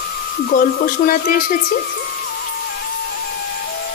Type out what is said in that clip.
গল্প শোনাতে এসেছি।